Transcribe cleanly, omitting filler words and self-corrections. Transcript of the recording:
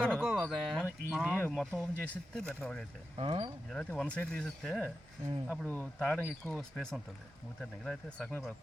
మనం ఇది మొత్తం ఓపెన్ చేసిస్తే బెటర్. అలాగైతే ఇలా అయితే వన్ సైడ్ తీసిస్తే అప్పుడు తాగడానికి ఎక్కువ స్పేస్ ఉంటుంది. మూతడానికి ఇలా అయితే సగమే పడుతుంది.